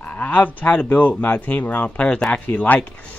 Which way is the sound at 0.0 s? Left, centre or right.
Left.